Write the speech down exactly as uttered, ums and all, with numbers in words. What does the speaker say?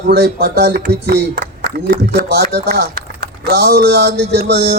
కూడా ఈ పట్టాలు ఇప్పించి ఇల్లు ఇప్పించే బాధ్యత రాహుల్ గాంధీ జన్మదిన.